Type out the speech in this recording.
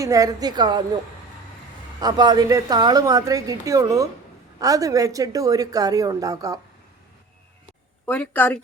നിരത്തി കളഞ്ഞു. അപ്പോൾ അതിന്റെ താള് മാത്രമേ കിട്ടിയുള്ളൂ. അത് വെച്ചിട്ട് ഒരു കറി ഉണ്ടാക്കാം. ഒരു കറി.